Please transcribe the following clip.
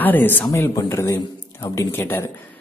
யாரு சமையல் பண்றது அப்படின்னு கேட்டாரு.